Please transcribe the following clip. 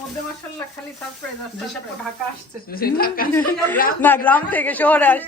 মধ্যে মাশাআল্লাহ খালি সারপ্রাইজ আসছে। ঢাকা আসছে। না, গ্রাম থেকে শহরে আসছে।